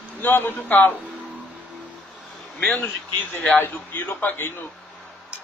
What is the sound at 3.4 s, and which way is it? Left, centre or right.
A man's voice, left.